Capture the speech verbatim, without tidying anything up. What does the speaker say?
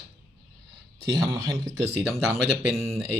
ที่ทำให้เกิดสีดำๆก็จะเป็นไอ